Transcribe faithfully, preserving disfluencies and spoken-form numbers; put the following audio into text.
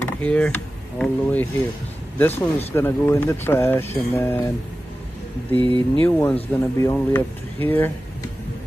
Here, all the way here. This one's gonna go in the trash, and then the new one's gonna be only up to here.